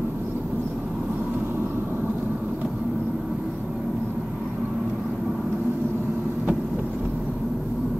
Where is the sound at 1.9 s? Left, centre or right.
Right.